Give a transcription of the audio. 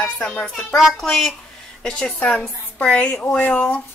Some roasted broccoli. It's just some spray oil.